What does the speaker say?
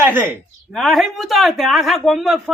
છે. નહીં, હું તો આખા ગામમાં.